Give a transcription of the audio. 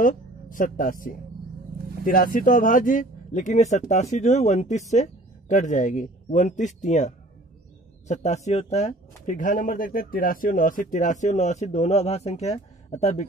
और 87। 83 तो अभाज्य, लेकिन ये 87 जो है 29 से कट जाएगी, 29 तिया 87 होता है। फिर घ नंबर देखते हैं 83 और 89। 83 और 89 दोनों अभाज्य संख्या है, अतः।